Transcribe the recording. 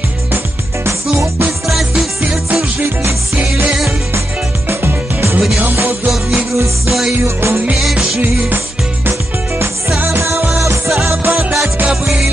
С глупой страстью в сердце жить не в силе. В нем удобней грусть свою уменьшить, заново овса подать кобыле.